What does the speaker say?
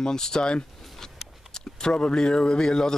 Month's time, probably there will be a lot